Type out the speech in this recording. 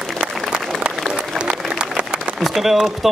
Nu ska vi ha upp dem.